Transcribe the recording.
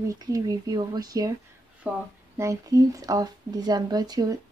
Weekly review over here for 19th of December till